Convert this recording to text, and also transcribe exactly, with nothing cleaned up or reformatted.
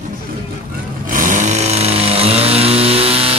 (no speech)